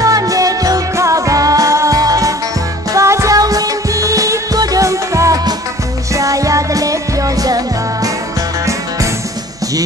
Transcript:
နဲ့ဒုက္ခပါဘာကြောင့်ဝင်ပြီးကိုဒုက္ခကိုရှာရတယ်လဲပြောစမ်းပါ။